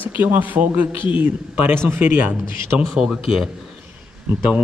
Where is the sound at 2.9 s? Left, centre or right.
Centre.